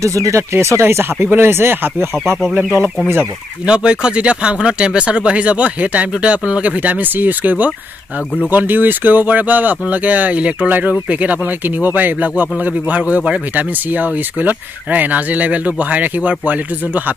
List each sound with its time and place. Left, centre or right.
0.0 s speech: right
3.6 s speech: centre